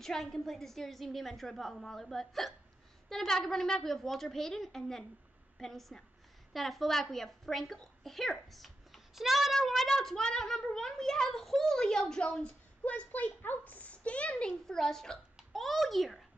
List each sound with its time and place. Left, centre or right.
0.0 s a child's voice: centre; by 13.3 s left
13.4 s a child's voice: left
14.7 s a child's voice: centre